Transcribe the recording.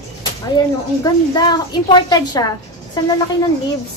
Ayan o, ang ganda. Imported siya. Sa lalaki ng leaves.